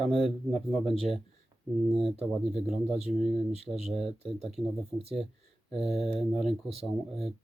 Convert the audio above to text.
Na pewno będzie to ładnie wyglądać i myślę, że te takie nowe funkcje na rynku są.